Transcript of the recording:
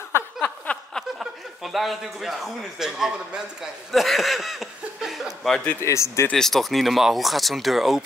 Vandaar dat het ook een beetje groen is, denk ik. Zo'n abonnement krijg je. Maar dit is toch niet normaal. Hoe gaat zo'n deur open?